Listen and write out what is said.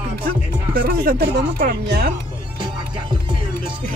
Pinches perros están tardando para miar.